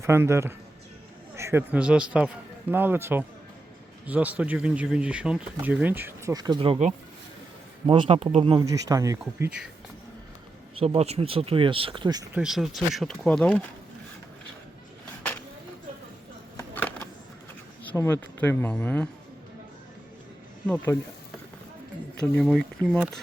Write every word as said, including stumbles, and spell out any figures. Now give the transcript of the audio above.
Fender, świetny zestaw, no ale co? Za sto dziewięć dziewięćdziesiąt dziewięć, troszkę drogo. Można podobno gdzieś taniej kupić. Zobaczmy, co tu jest. Ktoś tutaj sobie coś odkładał. Co my tutaj mamy? No to nie. To nie mój klimat.